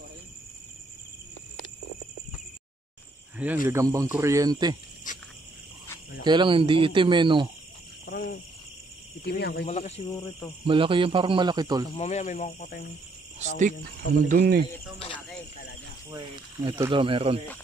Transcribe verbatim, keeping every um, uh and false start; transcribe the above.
Ayan, gagambang kuryente. Kaya lang hindi itim eh, no. Parang itim yan. Malaki siguro ito. Malaki yan, parang malaki tol. Mamaya may makukuha tayong stick. Nandun eh. Ito malaki talaga. Ito daw meron.